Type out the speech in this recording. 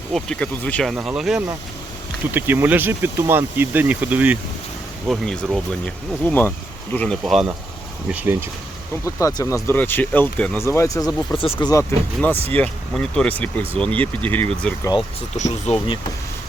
Оптика тут, звичайно, галогенна. Тут такі муляжі під туманки і денні ходові вогні зроблені. Ну, гума дуже непогана, мішленчик. Комплектація в нас, до речі, LT називається, забув про це сказати. У нас є монітори сліпих зон, є підігріви дзеркал, це то, що ззовні.